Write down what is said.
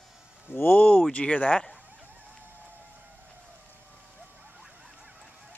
Whoa, did you hear that?